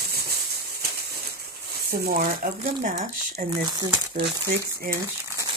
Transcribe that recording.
Some more of the mesh, and this is the 6-inch.